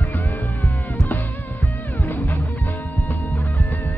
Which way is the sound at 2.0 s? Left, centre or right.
Left.